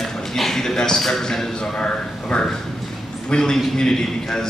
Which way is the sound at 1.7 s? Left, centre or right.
Left.